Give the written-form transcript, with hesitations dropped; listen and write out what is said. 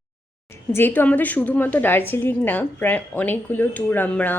যেহেতু আমাদের শুধুমাত্র দার্জিলিং না, প্রায় অনেকগুলো ট্যুর আমরা